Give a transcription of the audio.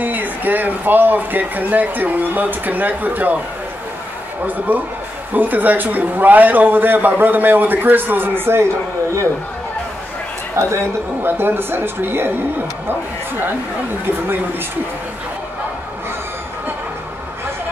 Please get involved, get connected. We would love to connect with y'all. Where's the booth? Booth is actually right over there by Brother Man with the crystals and the sage over there, yeah. At the end of Center Street, yeah. Oh, shit, I need to get familiar with these streets.